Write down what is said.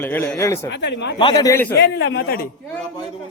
ಹೇಳಿ ಹೇಳಿ ಸರ್, ಮಾತಾಡಿ, ಹೇಳಿ ಸರ್. ಏನಿಲ್ಲ, ಮಾತಾಡಿ.